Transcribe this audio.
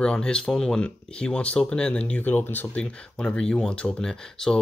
On his phone when he wants to open it, and then you could open something whenever you want to open it. So.